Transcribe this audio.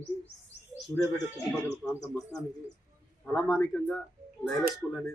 సూర్యాపేట చుట్టుపక్కల ప్రాంతం మొత్తానికి తలమానికంగా లయోలా స్కూల్ అనేది.